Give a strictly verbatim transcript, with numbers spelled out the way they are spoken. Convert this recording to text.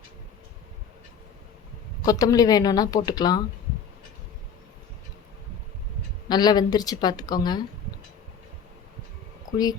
கொத்தமல்லி வேணும்னா போட்டுக்கலாம். நல்லா வெந்துருச்சு பார்த்துக்கோங்க. குழி.